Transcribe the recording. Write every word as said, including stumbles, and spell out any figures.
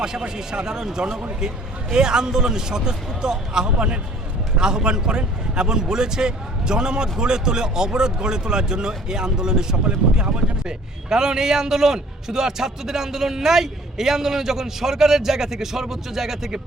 পাশাপাশি সাধারণ জনগণকে এই আন্দোলনে স্বতঃস্ফূর্ত আহ্বানের আহ্বান করেন এবং বলেছে জনমত গড়ে তোলে, অবরোধ গড়ে তোলার জন্য এই আন্দোলনের সকলের প্রতি আহ্বান জানান। কারণ এই আন্দোলন শুধু আর ছাত্রদের আন্দোলন নাই, এই আন্দোলনে যখন সরকারের জায়গা থেকে, সর্বোচ্চ জায়গা থেকে।